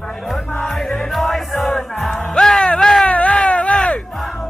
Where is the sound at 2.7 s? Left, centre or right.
Centre.